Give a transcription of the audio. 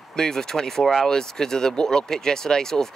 Move of 24 hours because of the waterlogged pitch yesterday, sort of.